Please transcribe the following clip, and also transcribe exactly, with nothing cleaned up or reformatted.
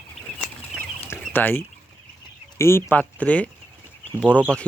তাই এই পাত্রে বড় পাখি।